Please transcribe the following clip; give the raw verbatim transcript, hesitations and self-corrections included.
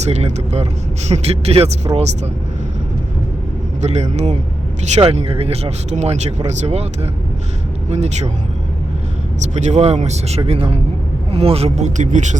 Сильний тепер. Піпець просто. Блін, ну печальненько, звісно, в туманчик працювати. Ну нічого. Сподіваємося, що він нам може бути більше.